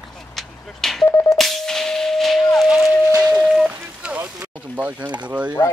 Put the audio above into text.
Een bike heen gereden.